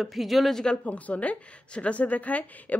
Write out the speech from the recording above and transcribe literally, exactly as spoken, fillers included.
Physiological ଫଙ୍କସନରେ ସେଟା ସେ ଦେଖାଏ।